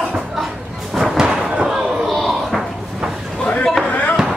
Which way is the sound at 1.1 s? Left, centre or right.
Centre.